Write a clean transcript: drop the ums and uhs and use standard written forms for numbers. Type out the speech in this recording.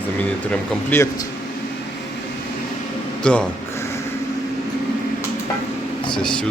Замінити ремкомплект. Так. Це сюди.